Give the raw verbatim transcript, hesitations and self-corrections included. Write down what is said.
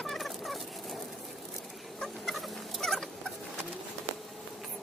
(no speech)